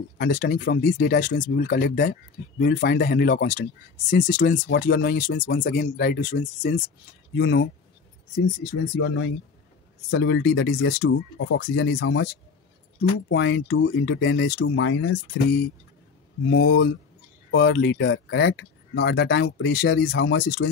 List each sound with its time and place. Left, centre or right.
0.2 s speech: left
8.9 s speech: left
13.3 s speech: left
16.4 s speech: left